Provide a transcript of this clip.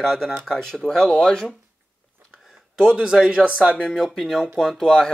Na caixa do relógio. Todos aí já sabem a minha opinião quanto a